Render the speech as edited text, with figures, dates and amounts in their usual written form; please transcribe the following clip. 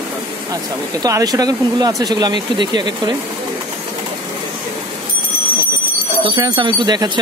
আচ্ছা, ওকে। তো 250 টাকার কোনগুলো আছে সেগুলো আমি একটু দেখি এক এক করে। ওকে, তো ফ্রেন্ডস আমি একটু দেখাচ্ছি।